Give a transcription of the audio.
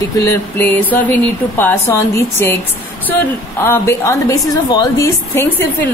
Particular place, or we need to pass on the checks. So on the basis of all these things, if we